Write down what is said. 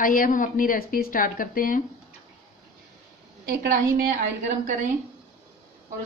आइए अब हम अपनी रेसिपी स्टार्ट करते हैं। एक कढ़ाई में ऑयल गरम करें और।